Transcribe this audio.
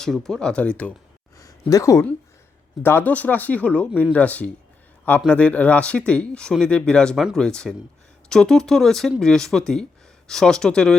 উপর আধারিত। দেখুন, দ্বাদশ রাশি হল মীন রাশি। আপনাদের রাশিতেই শনিদেব বিরাজমান রয়েছেন। চতুর্থ রয়েছেন বৃহস্পতি, ষষ্ঠতে রয়েছে।